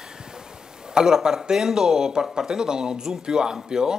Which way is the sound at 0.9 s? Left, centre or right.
Centre.